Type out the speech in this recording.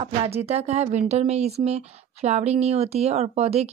अपराजिता का है, विंटर में इसमें फ्लावरिंग नहीं होती है और पौधे की।